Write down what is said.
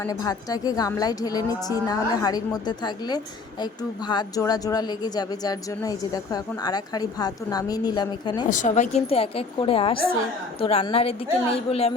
মানে ভাতটাকে গামলায় ঢেলে নিচ্ছি, না হলে হাঁড়ির মধ্যে থাকলে একটু ভাত জোড়া জোড়া লেগে যাবে, যার জন্য এই যে দেখো এখন আর এক হাঁড়ি ভাতও নামিয়ে নিলাম এখানে। সবাই কিন্তু এক এক করে আসছে, তো রান্নার এদিকে নেই বলে আমি।